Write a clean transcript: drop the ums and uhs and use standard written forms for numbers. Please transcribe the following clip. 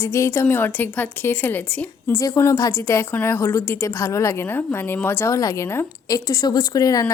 দিয়েই তো আমি অর্ধেক ভাত খেয়ে ফেলেছি। যে কোনো ভাজিতে এখন আর হলুদ দিতে ভালো লাগে না, মানে মজাও লাগে না। একটু সবুজ করে রান্না।